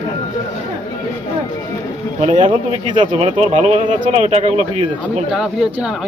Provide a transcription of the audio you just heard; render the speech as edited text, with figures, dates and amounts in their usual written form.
মানে এখন তুমি কি চাচ্ছ? মানে তোমার ভালোবাসা যাচ্ছে না ওই টাকাগুলো ফিরিয়ে যাচ্ছে? আমি টাকা ফিরে যাচ্ছি না। আমি।